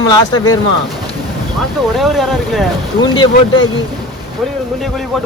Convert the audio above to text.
லாஸ்டா போயிருமா? லாஸ்டா ஒரே ஒரு இடம் இருக்குல்ல. தூண்டிய போட்டு. கோழி துண்டிய கோழி போட்டு.